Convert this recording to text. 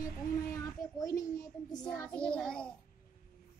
कौन है यहाँ पे? कोई नहीं है। तुम किससे बातें कर रहे हो?